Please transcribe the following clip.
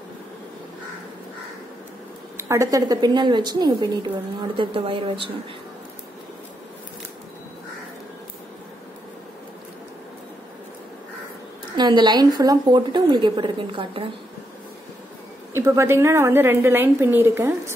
அடுத்தடுத்த பின்னல் வச்சு நீங்கள் பின்னிட்டு வரணும், அடுத்தடுத்த ஒயர் வச்சு. நான் இந்த லைன் ஃபுல்லாக போட்டுட்டு உங்களுக்கு எப்படி இருக்குன்னு காட்டுறேன். இப்போ பார்த்தீங்கன்னா நான் வந்து 2 லைன் பின்னியிருக்கேன்.